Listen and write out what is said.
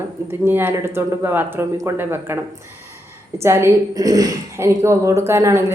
ഇതിനി ഞാൻ എടുത്തുകൊണ്ട് ബാത്റൂമിൽ കൊണ്ട് വെക്കണം. വെച്ചാൽ എനിക്ക് കൊടുക്കാനാണെങ്കിൽ.